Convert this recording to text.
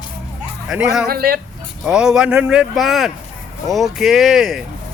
อันนี้ 100 อ๋อ 100 บาท โอเค.